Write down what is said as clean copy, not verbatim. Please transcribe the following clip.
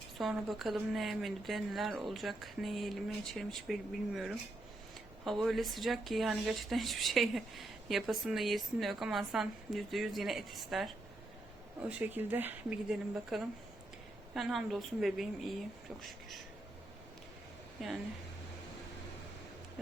Sonra bakalım ne menüde neler olacak, ne yiyelim ne içelim hiç bilmiyorum. Hava öyle sıcak ki yani gerçekten hiçbir şey yapasım da yiyesim de yok ama Hasan %100 yine et ister. O şekilde bir gidelim bakalım. Ben hamdolsun bebeğim iyi. Çok şükür. Yani.